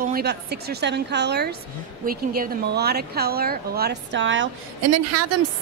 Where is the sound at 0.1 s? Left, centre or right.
Right.